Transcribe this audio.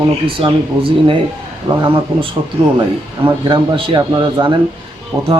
কোনো কিছু আমি বুঝি নেই এবং আমার কোনো শত্রুও নাই। আমার গ্রামবাসী আপনারা জানেন, কোথাও।